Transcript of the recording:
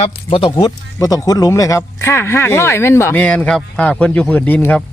ครับบ่ต้องขุดบ่ต้องขุดหลุมเลยครับ ค่ะหากร้อยแม่นบ่ แมนครับหากเพิ่นอยู่พื้นดินครับ